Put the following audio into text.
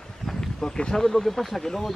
Porque ¿sabes lo que pasa? Que luego